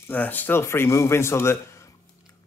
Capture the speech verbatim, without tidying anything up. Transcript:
They're still free moving so that